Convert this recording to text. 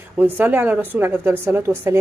ونصلي على الرسول على أفضل الصلاة والسلام.